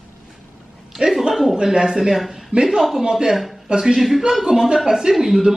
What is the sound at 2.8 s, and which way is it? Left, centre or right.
Speech, centre.